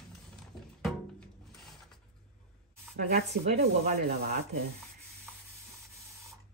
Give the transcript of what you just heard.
Ragazzi, voi le uova le lavate?